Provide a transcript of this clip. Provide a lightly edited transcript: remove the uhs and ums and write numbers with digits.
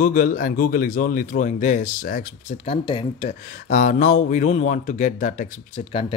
Google, and Google is only throwing this explicit content. Now we don't want to get that explicit content.